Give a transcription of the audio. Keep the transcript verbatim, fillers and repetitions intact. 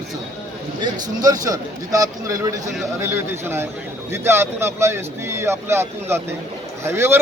एक सुंदर शहर, जिथं आतून railway station railway station आहे, जिथे आतून आपला एस टी आपल्या आतून जाते हायवेवर.